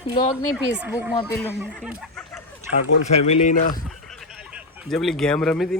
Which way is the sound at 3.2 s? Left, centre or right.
Left.